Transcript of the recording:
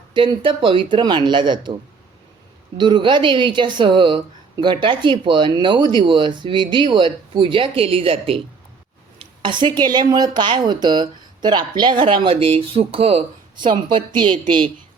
अत्यंत पवित्र मानला जातो. दुर्गादेवीच्या सह घटाची पण 9 दिवस विधिवत पूजा केली जाते. असे केल्यामुळं काय होतं, तर आपल्या घरामध्ये सुख संपत्ती येते.